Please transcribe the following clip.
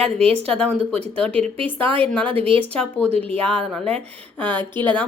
அது வேஸ்ட்டாக தான் வந்து போச்சு. 30 ருபீஸ் தான் இருந்தாலும் அது வேஸ்ட்டாக போகுது இல்லையா, அதனால் கீழே தான்.